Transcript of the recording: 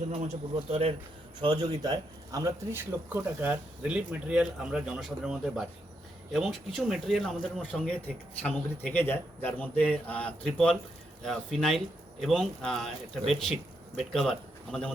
মঞ্চ পূর্বোত্তরের সহযোগিতায় আমরা 30 লক্ষ টাকার রিলিফ মেটেরিয়াল আমরা জনসাধারণের মধ্যে বাঁটি এবং কিছু মেটেরিয়াল আমাদের সঙ্গে সামগ্রী থেকে যায়, যার মধ্যে ত্রিপল, ফিনাইল এবং একটা bedsheet, bed cover আমাদের।